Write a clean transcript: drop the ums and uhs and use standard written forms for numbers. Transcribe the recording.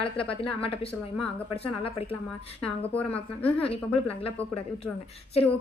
காலத்தில் பார்த்தீங்கன்னா அம்மாட்ட போய் சொல்லுவாங்க, அம்மா அங்கே படித்தா நல்லா படிக்கலாமா, நான் அங்கே போகிறேம்மா அப்படின்னா, நீ பொம்பளை பிள்ளை அங்கெல்லாம் போகக்கூடாது விட்டுருவாங்க. சரி.